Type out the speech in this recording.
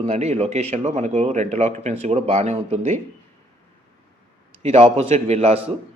ఉందండి. ఈ లొకేషన్లో మనకు రెంటల్ ఆక్యుపెన్సీ కూడా బాగానే ఉంటుంది. ఇది ఆపోజిట్ విల్లాస్.